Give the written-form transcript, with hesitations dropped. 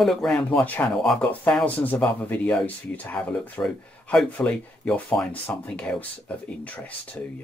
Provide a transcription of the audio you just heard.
Look round my channel. I've got thousands of other videos for you to have a look through. Hopefully you'll find something else of interest to you.